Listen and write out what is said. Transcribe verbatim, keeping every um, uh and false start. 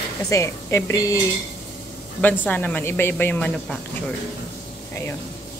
Kasi every bansa naman, iba-iba yung manufacture. Ayun.